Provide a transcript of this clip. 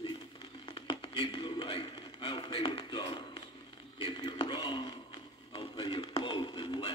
If you're right, I'll pay with dollars. If you're wrong, I'll pay you both in less.